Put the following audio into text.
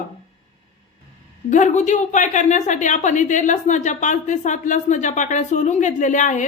घरगुती उपाय करण्यासाठी आपण इथे लसणाच्या 5 ते 7 लसणाच्या पाकळ्या सोलून घेतलेल्या आहेत.